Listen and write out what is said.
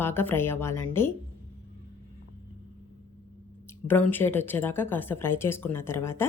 బాగా ఫ్రై అవ్వాలండి. Brown shade వచ్చేదాకా కాస్త ఫ్రై చేసుకున్న తర్వాత.